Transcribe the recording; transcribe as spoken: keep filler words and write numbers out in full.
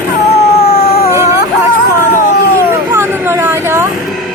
Evet, kaç puan oldu? yirmi puanın var hala.